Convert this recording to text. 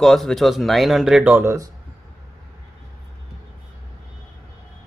Cost, which was $900.